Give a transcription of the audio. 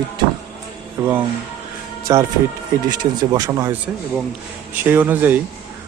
এবং 4 ফিট এই ডিস্টেন্সে বসানো হয়েছে এবং সেই অনুযায়ী।